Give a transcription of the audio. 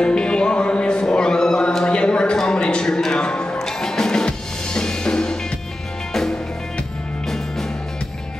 Let me warm you for a while. Yeah, we're a comedy troupe now.